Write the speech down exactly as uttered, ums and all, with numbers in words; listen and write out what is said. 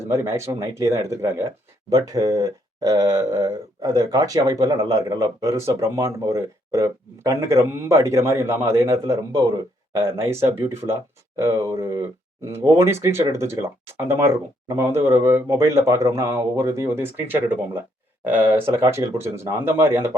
மாதிரி மேக்ஸிமம் நைட்லேயே தான் எடுத்துக்கிறாங்க. பட் அந்த காட்சி அமைப்பெல்லாம் நல்லா இருக்கு. நல்லா பெருசாக பிரம்மாண்டம், ஒரு ஒரு கண்ணுக்கு ரொம்ப அடிக்கிற மாதிரி இல்லாமல் அதே நேரத்தில் ரொம்ப ஒரு நைஸாக பியூட்டிஃபுல்லாக ஒரு ம், ஒவ்வொன்றையும் ஸ்க்ரீன்ஷாட் எடுத்து வச்சுக்கலாம், அந்த மாதிரி இருக்கும். நம்ம வந்து ஒரு மொபைலில் பார்க்குறோம்னா ஒவ்வொரு இதையும் வந்து ஸ்க்ரீன்ஷாட் எடுப்போம்ல, அஹ் சில காட்சிகள் பிடிச்சிருந்துச்சுன்னா அந்த மாதிரி அந்த.